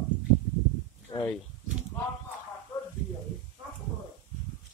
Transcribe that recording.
Aí.